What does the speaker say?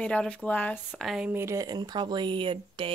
Made out of glass. I made it in probably a day.